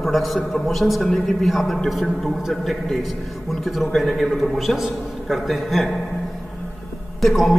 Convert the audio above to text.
Products promotions करने की भी have the different tools and techniques, उनके थ्रू कहीं ना कहीं हम प्रमोशंस करते हैं।